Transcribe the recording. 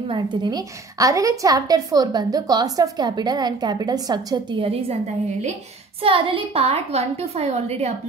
ಮಾಡ್ತಿದ್ದೀನಿ. ಅದರಲ್ಲಿ ಚಾಪ್ಟರ್ 4 ಬಂದು cost of capital and capital structure theories ಅಂತ ಹೇಳಿ. ಸೊ ಅದರಲ್ಲಿ part 1 to 5 already upload.